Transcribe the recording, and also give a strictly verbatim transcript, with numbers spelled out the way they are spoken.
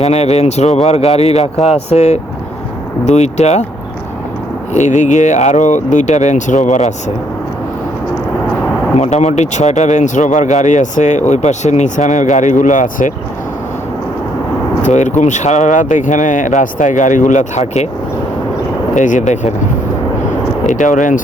এখানে range rover গাড়ি রাখা আছে দুইটা, এদিকে আরও দুইটা রেঞ্জ রোভার আছে। মোটামুটি ছয়টা রেঞ্জ রোভার গাড়ি আছে। ওই পাশে নিসানের গাড়িগুলো আছে। তো এরকম সারা রাত এখানে রাস্তায় গাড়িগুলো থাকে। এই যে দেখেন, এটাও রেঞ্জ।